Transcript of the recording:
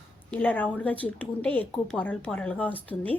ఇలా రౌండ్గా చుట్టుకుంటే ఎక్కువ పొరలు పొరలుగా వస్తుంది.